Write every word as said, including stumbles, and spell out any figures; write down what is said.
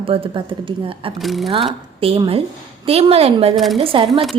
போது பார்த்துக்கிட்டிங்க அப்படின்னா தேமல். தேமல் என்பது வந்து சருமத்தில்.